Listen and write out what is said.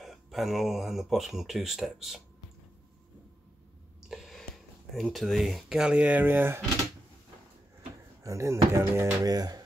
Panel and the bottom two steps. Into the galley area, and in the galley area